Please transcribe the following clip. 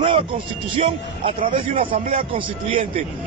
Nueva constitución a través de una asamblea constituyente.